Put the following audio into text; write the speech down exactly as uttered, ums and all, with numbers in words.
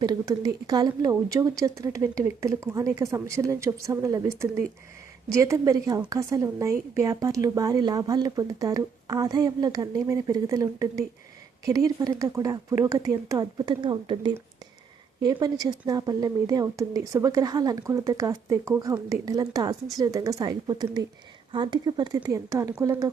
పెరుగుతుంది. ఈ కాలంలో ఉద్యోగం చేస్తున్నటువంటి వ్యక్తులకు అనేక సమస్యల నుంచి ఉపశమనం లభిస్తుంది. జీతం పెరిగే అవకాశాలు ఉన్నాయి. వ్యాపారులు భారీ లాభాలను పొందుతారు. ఆదాయంలో గణనీయమైన పెరుగుదల ఉంటుంది. కెరీర్ పరంగా కూడా పురోగతి ఎంతో అద్భుతంగా ఉంటుంది. ఏ పని చేసినా ఆ పనుల మీదే అవుతుంది. శుభగ్రహాల అనుకూలత కాస్త ఎక్కువగా ఉంది. నెలంతా ఆశించిన విధంగా సాగిపోతుంది. ఆర్థిక పరిస్థితి ఎంతో అనుకూలంగా.